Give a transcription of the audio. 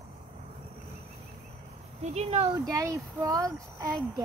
Did you know daddy frogs egg?